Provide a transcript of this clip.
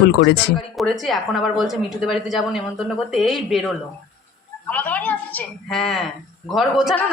ভুল করেছি। করেছি, এখন আবার বলছে মিঠুদের বাড়িতে যাবো নেমন্তন্ন করতে, এই বেরোলো। আমাদের বাড়ি আসছে? হ্যাঁ, ঘর গোছানো।